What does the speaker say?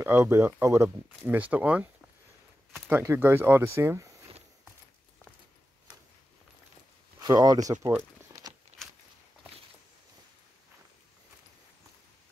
I would have missed out on. Thank you guys all the same for all the support.